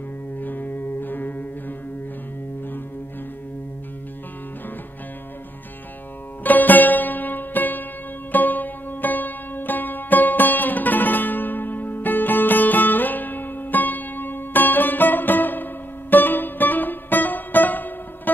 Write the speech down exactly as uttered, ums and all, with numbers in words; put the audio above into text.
(no speech)